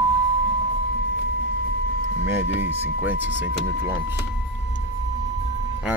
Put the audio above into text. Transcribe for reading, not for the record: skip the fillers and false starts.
Em média aí, 50, 60 mil quilômetros.